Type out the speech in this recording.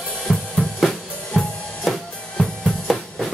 (no speech)